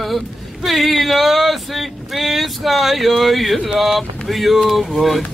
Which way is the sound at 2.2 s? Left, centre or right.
Centre.